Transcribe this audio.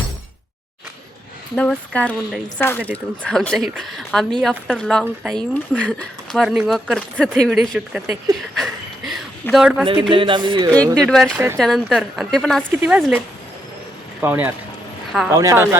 नमस्कार मंडळी, स्वागत आहे तुमचं आमच्या. आम्ही after long time morning walk करतो, ते व्हिडिओ शूट करते. जवळपास किती नवीन नवीन आम्ही, 1-1.5 वर्षाच्या नंतर. आणि ते पण आज किती वाजलेत? 7:45. हा. 7:45 वाजता.